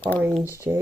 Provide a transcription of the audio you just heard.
Orange juice.